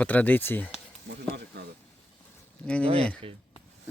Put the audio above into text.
По традиції. Може, ножик надо? Ні-ні-ні.